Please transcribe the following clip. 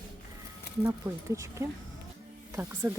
На плиточки. Так, за